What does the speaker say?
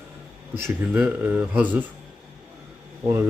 Bu şekilde hazır. Ona